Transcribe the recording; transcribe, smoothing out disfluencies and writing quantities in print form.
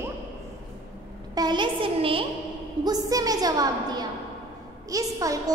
पहले सिर ने गुस्से में जवाब दिया, इस फल को।